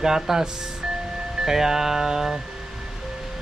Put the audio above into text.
Gatas. Kaya.